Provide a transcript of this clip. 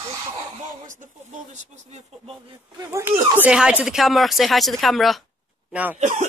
Where's the football? Where's the football? There's supposed to be a football here. Say hi to the camera. Say hi to the camera. No.